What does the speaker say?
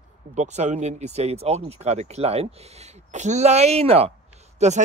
Boxerhündin ist ja jetzt auch nicht gerade klein, kleiner. Das heißt,